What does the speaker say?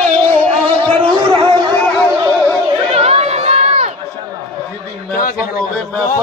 او ضرور آؤندے۔ جیہدی محفل ہووے، محفل۔